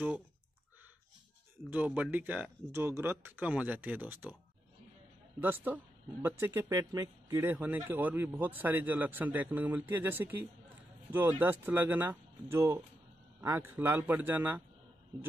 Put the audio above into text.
जो बॉडी का जो ग्रोथ कम हो जाती है। दोस्तों बच्चे के पेट में कीड़े होने के और भी बहुत सारे जो लक्षण देखने को मिलती है, जैसे कि जो दस्त लगना, जो आँख लाल पड़ जाना, जो।